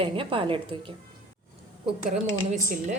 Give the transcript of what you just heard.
തേങ്ങ പാലെടുത്ത് വയ്ക്കാം. കുക്കർ 3 വിസിലിൽ.